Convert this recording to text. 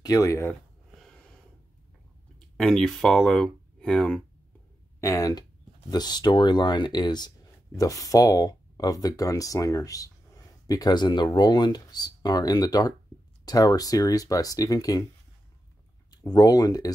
Gilead. And you follow him, and the storyline is the fall of the gunslingers. Because in the Roland, or in the Dark Tower series by Stephen King, Roland is